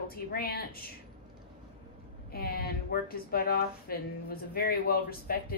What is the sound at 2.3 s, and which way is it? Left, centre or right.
A woman's voice, left.